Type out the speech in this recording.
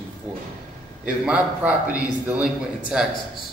Before. If my property is delinquent in taxes,